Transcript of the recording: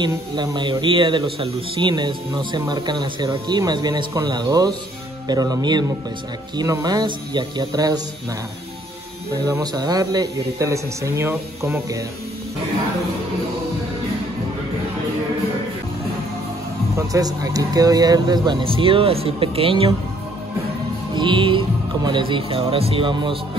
La mayoría de los alucines no se marcan la 0 aquí, más bien es con la 2, pero lo mismo, pues aquí nomás y aquí atrás nada. Entonces vamos a darle y ahorita les enseño cómo queda. Entonces aquí quedó ya el desvanecido, así pequeño. Y como les dije, ahora sí vamos